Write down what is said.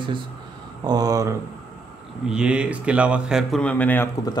और ये इसके अलावा खैरपुर में मैंने आपको बता।